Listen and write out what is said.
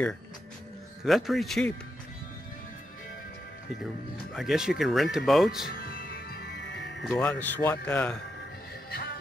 Here. So that's pretty cheap. I guess you can rent the boats, go out and swat.